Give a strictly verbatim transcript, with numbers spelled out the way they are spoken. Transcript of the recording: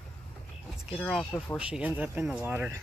Let's get her off before she ends up in the water.